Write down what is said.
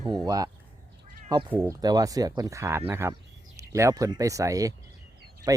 ฮู้ว่า เฮาผูกแต่ว่าเชือกเพิ่นขาดนะครับ แล้วเพิ่นไปไส ไป